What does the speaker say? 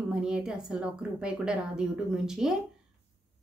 Money అయితే అసలు ఒక్క రూపాయి కూడా రాదు యూట్యూబ్ నుంచి.